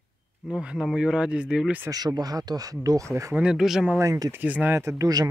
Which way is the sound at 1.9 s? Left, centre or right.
Right.